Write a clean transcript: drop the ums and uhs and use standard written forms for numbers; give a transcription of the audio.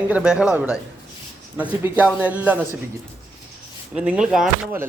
ഭയങ്കര ബഹളം ഇവിടെ. നശിപ്പിക്കാവുന്ന എല്ലാം നശിപ്പിക്കും. ഇപ്പം നിങ്ങൾ കാണുന്ന പോലെ.